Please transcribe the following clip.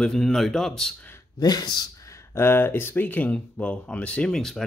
With no dubs. This is speaking, well, I'm assuming Spanish.